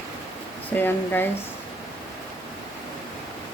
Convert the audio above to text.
So yan guys.